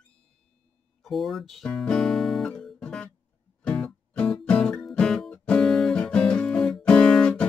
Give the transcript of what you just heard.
Chords.